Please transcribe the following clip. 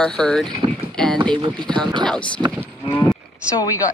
Our herd, and they will become cows. So we got